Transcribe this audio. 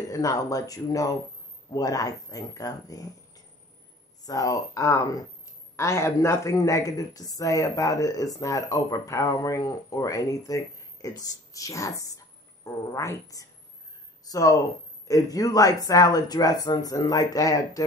And I'll let you know what I think of it. So, I have nothing negative to say about it. It's not overpowering or anything. It's just right. So, if you like salad dressings and like to have